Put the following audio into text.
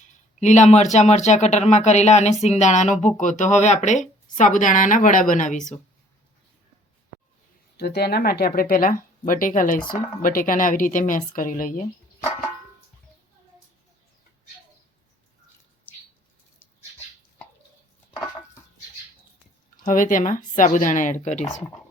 લીલા મરચાં, મરચાં કટરમાં કરેલા અને સિંગદાણાનો ભૂકો. તો હવે આપણે સાબુદાણાના વડા બનાવીશું. તો તેના માટે આપણે પહેલાં બટેકા લઈશું. બટેકાને આવી રીતે મેશ કરી લઈએ. હવે તેમાં સાબુદાણા એડ કરીશું.